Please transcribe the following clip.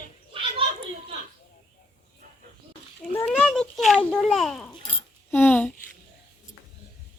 দুলে দিচ্ছি, ওই দুলে। হুম।